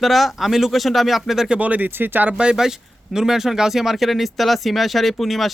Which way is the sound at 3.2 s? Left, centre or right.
Centre.